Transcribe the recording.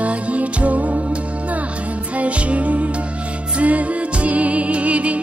一种呐喊才是自己的。